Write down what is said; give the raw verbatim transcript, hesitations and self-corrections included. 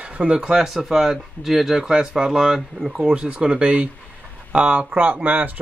From the classified G I. Joe classified line, and of course it's gonna be uh, Croc Master.